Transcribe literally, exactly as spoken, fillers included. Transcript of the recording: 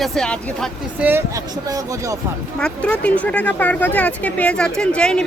আছে, আজকে থাকতেছে একশো টাকা গজে অফার। মাত্র তিনশো টাকা পার গজে আজকে পেয়ে যাচ্ছেন, যেই।